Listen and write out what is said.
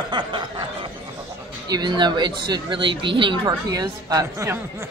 Even though it should really be eating tortillas, but you know.